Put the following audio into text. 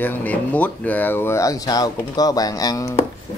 Niệm mút rồi ở sau cũng có bàn ăn.